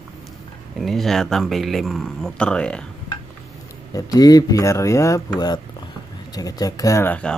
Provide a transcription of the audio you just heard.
Ini saya tambah lem muter ya. Jadi biar ya buat jaga-jaga lah.